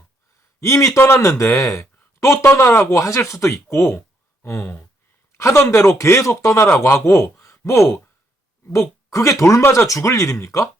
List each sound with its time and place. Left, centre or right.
0.6 s a man's voice: left
7.4 s a sound: left
8.7 s speech: left